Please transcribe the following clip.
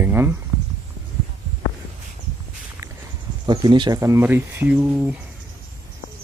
Pagi ini saya akan mereview.